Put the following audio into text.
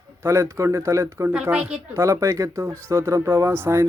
తల ఎత్తుకోండి, తల ఎత్తుకోండి. తల పైకెత్తు. స్తోత్రం ప్రభా, సాయం.